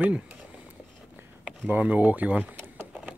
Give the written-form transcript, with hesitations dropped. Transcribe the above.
In. Buy a Milwaukee one.